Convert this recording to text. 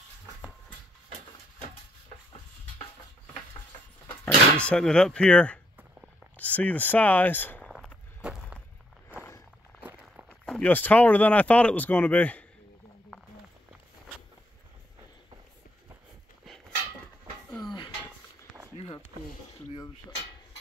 All right, just setting it up here to see the size. Yeah, it's taller than I thought it was going to be. You have to pull to the other side.